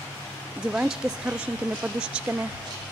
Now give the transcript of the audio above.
Диванчики с хорошенькими подушечками.